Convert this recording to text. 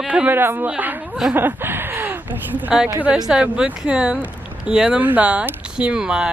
Kameramla. Arkadaşlar bakın yanımda kim var?